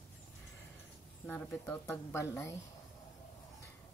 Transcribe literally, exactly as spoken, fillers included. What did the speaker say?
Narabitaw tagbalay.